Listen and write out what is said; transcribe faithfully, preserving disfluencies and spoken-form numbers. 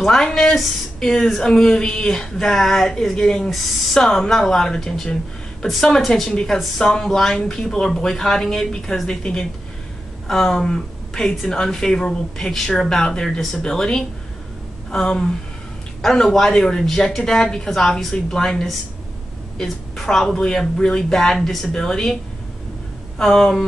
Blindness is a movie that is getting some, not a lot of attention, but some attention because some blind people are boycotting it because they think it um, paints an unfavorable picture about their disability. Um, I don't know why they would object to that, because obviously blindness is probably a really bad disability. Um,